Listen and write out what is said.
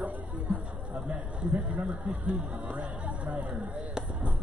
Up next, your pitcher number 15, Red Snyder.